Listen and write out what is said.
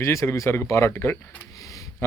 விஜய் சேதுபதி சாருக்கு பாராட்டுக்கள்.